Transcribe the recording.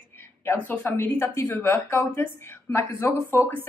Ja, een soort van meditatieve workout is. Omdat je zo gefocust